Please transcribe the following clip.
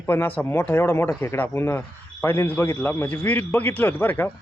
पण असा मोठा, एवढा मोठा खेकडा आपण पहिल्यांदाच बघितला. म्हणजे विहिरीत बघितलं होतं बरं का.